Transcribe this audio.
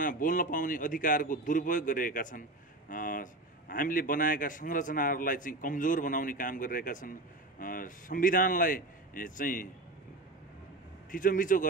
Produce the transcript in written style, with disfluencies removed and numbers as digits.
बोल्न पाउने अधिकारको दुरुपयोग गरिरहेका छन्। हामीले बनाएका संरचनाहरूलाई चाहिँ कमजोर बनाउने काम गरिरहेका छन्। संविधानलाई चाहिँ थिचोमिचो।